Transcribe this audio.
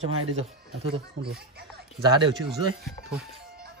120 đây rồi. À, thôi thôi không được. Giá đều 1,5 triệu thôi.